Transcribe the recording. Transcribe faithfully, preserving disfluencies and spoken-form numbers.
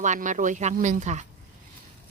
วันมาโรยครั้งหนึ่งค่ะ